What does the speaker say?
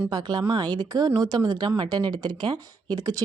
பார்க்கலாமா? இதுக்கு 150 gram mutton எடுத்திருக்கேன். இதுக்கு.